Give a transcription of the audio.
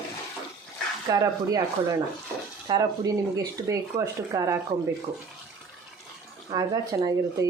ಖಾರ ಪುಡಿ ಹಾಕ್ಕೊಳ್ಳೋಣ. ಖಾರ ಪುಡಿ ನಿಮಗೆ ಎಷ್ಟು ಬೇಕೋ ಅಷ್ಟು ಖಾರ ಹಾಕ್ಕೊಬೇಕು, ಆಗ ಚೆನ್ನಾಗಿರುತ್ತೆ.